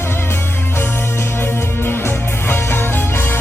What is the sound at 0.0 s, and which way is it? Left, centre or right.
Music, left.